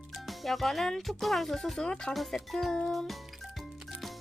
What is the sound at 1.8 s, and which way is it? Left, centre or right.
Speech, centre.